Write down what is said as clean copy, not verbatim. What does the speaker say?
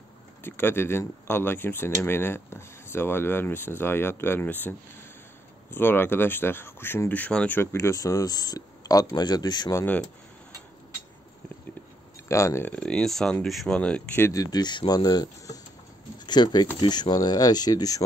Dikkat edin. Allah kimsenin emeğine zeval vermesin, zayiat vermesin. Zor arkadaşlar. Kuşun düşmanı çok biliyorsunuz. Atmaca düşmanı, yani insan düşmanı, kedi düşmanı, köpek düşmanı, her şey düşmanı.